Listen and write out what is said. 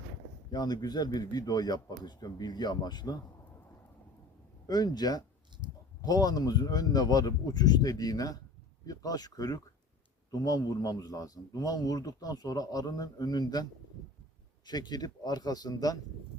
Yani güzel bir video yapmak istiyorum bilgi amaçlı. Önce kovanımızın önüne varıp uçuş deliğine birkaç körük duman vurmamız lazım. Duman vurduktan sonra arının önünden çekilip arkasından.